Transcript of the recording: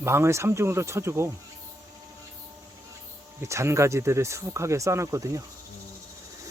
망을 3중으로 쳐주고 잔가지들을 수북하게 싸놨거든요.